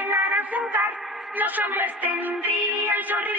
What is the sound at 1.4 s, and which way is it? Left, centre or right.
Music, right.